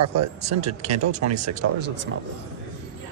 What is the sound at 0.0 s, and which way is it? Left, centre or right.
Speech, right.